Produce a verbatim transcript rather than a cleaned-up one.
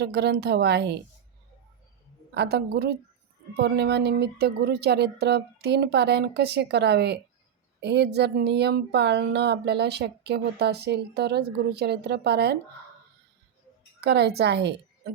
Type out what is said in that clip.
ग्रंथ हवा आहे. आता गुरुपौर्णिमानिमित्त गुरुचरित्र तीन पारायण कसे करावे, हे जर नियम पाळणं आपल्याला शक्य होत असेल तरच गुरुचरित्र पारायण करायचं आहे.